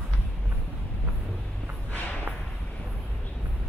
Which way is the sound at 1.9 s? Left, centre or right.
Left.